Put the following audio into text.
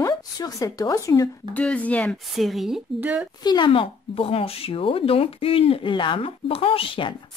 Sur cet os, une deuxième série de filaments branchiaux, donc une lame branchiale.